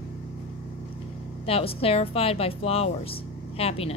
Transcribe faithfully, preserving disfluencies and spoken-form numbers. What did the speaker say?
That was clarified by flowers, happiness.